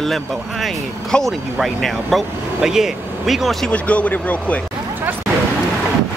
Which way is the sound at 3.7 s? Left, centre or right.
Centre.